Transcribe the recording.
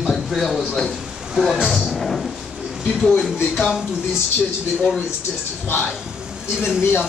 My prayer was like, God, people when they come to this church, they always testify. Even me, I'm